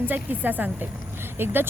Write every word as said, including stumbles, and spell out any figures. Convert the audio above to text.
एक किस्सा सांगते. एकदा.